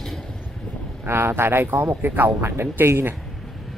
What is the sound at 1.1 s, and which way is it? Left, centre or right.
Speech, right.